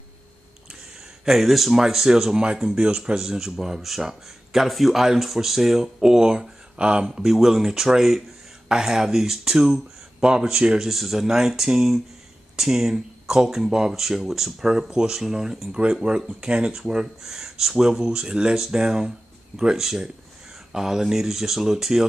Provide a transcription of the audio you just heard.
Hey, this is Mike Sales of Mike and Bill's Presidential Barbershop. Got a few items for sale or be willing to trade. I have these two barber chairs. This is a 1910 Koken barber chair with superb porcelain on it and great work, mechanics work, swivels, it lets down, great shape. All I need is just a little TLC.